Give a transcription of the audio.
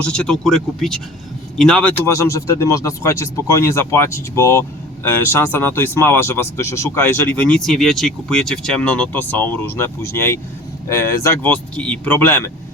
Możecie tą kurę kupić i nawet uważam, że wtedy można, słuchajcie, spokojnie zapłacić, bo szansa na to jest mała, że was ktoś oszuka. Jeżeli wy nic nie wiecie i kupujecie w ciemno, no to są różne później zagwozdki i problemy.